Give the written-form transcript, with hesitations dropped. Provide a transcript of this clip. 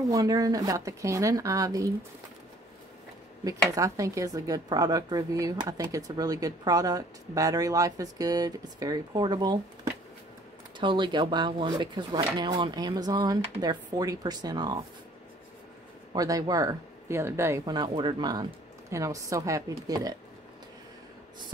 Wondering about the Canon iVue, because I think it's a good product review. I think it's a really good product. Battery life is good. It's very portable. Totally go buy one, because right now on Amazon, they're 40% off. Or they were the other day when I ordered mine. And I was so happy to get it.